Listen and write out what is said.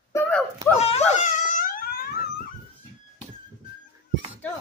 Stop.